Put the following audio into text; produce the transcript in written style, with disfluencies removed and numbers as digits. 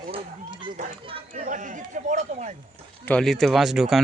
ট্রলিতে বাঁশ ঢোকানো।